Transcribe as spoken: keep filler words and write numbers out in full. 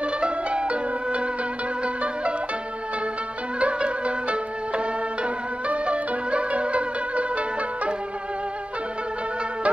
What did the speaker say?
(no speech)